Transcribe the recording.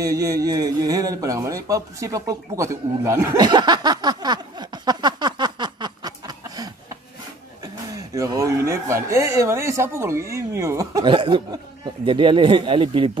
Ye, hela ale pandangan mana, siapa puka tu ulan. Ya, oh, ini pan. Mana siapa kalau ini, yo? Jadi ale pilih.